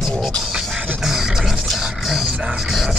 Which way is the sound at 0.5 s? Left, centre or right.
Centre.